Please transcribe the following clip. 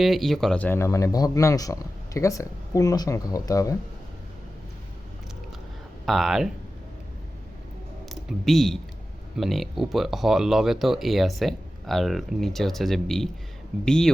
ইয়ে করা যায় না, মানে ভগ্নাংশ না, ঠিক আছে, পূর্ণ সংখ্যা হতে হবে। আর বি মানে উপর লবে তো এ আছে আর নিচে হচ্ছে যে বি, বি।